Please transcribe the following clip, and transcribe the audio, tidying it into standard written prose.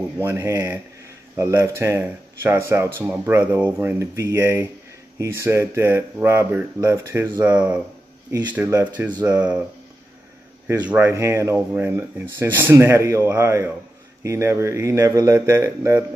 With one hand, a left hand. Shouts out to my brother over in the VA. He said that Robert left his, Easter left his right hand over in Cincinnati, Ohio. He never let that.